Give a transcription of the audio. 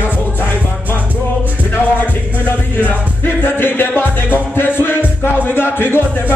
Outside bad man bro. In our thing we no beginner. If they think they bad, they come test we. Cause we got them.